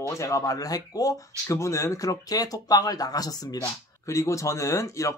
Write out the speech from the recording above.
제가 말을 했고 그분은 그렇게 톡방을 나가셨습니다. 그리고 저는 이렇게.